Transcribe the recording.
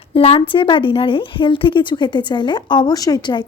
লাঞ্চে বা ডিনারে হেলথি কিছু খেতে চাইলে অবশ্যই ট্রাই।